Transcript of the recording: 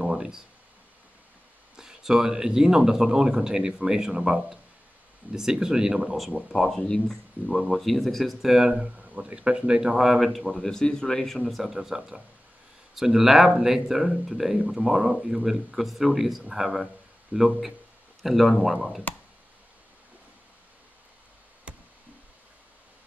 All of these. So a genome does not only contain the information about the sequence of the genome, but also what parts of genes, what genes exist there, what expression data have it, what are the disease relation, etc., etc. So in the lab later today or tomorrow, you will go through this and have a look and learn more about it.